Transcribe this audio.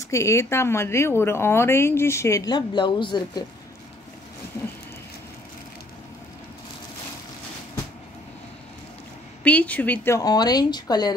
ஏற்ற மாதிரி ஒரு ஆரஞ்சு ஷேடில் ப்ளவுஸ் இருக்குது. Peach with orange colour.